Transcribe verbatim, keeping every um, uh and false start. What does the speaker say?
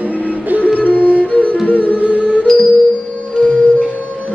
(no speech)